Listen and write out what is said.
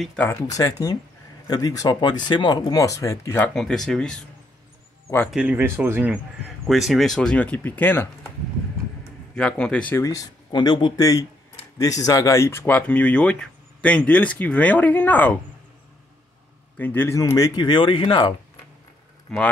Tava tudo certinho. Eu digo, só pode ser o MOSFET, que já aconteceu isso. Com aquele inversorzinho, com esse inversorzinho aqui pequena, já aconteceu isso. Quando eu botei desses HY 4008, tem deles que vem original. Tem deles no meio que vem original.